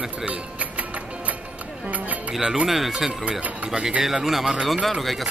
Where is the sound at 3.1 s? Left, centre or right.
Right.